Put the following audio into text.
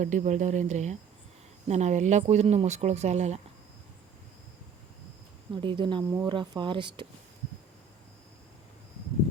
ಕಡ್ಡಿ ಬೆಳೆದವ್ರೆ ಅಂದರೆ ನಾನು ಅವೆಲ್ಲ ಕುಯ್ದ್ರೂ ಮುಸ್ಕೊಳಕ್ಕೆ ಸಾಲಲ್ಲ. ನೋಡಿ, ಇದು ನಮ್ಮೂರ ಫಾರೆಸ್ಟ್.